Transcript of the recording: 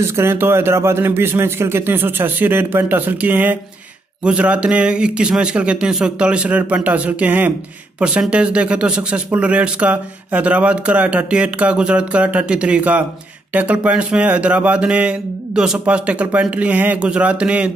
करें तो हैदराबाद ने 20 मैच खेल के 386 रेड पॉइंट हासिल किए हैं। गुजरात ने 21 मैच खेल के 341 रेड पॉइंट हासिल किए हैं। परसेंटेज देखें तो सक्सेसफुल रेट्स का हैदराबाद करा 38 का, गुजरात करा 33 का। टैकल पॉइंट्स में हैदराबाद ने 205 टैकल पॉइंट लिए हैं, गुजरात ने।